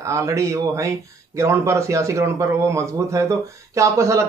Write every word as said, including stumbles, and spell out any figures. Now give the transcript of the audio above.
Already वो हैं ground पर, सियासी ग्राउंड पर वो मजबूत है। तो क्या आपको ऐसा लगता?